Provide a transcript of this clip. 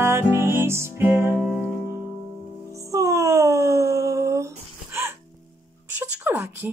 Mi śpiew. Przedszkolaki.